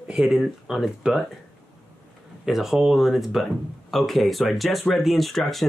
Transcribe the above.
Hidden on its butt. There's a hole in its butt. Okay, so I just read the instructions.